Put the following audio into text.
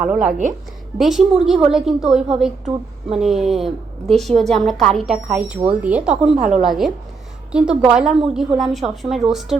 ভালো লাগে। দেশি মুরগি হলে কিন্তু ওইভাবে একটু মানে দেশীয় যে আমরা কারিটা খাই ঝোল দিয়ে, তখন ভালো লাগে। কিন্তু ব্রয়লার মুরগি হলে আমি সবসময় রোস্টের।